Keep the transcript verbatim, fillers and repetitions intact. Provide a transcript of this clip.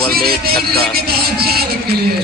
Over में छक्का।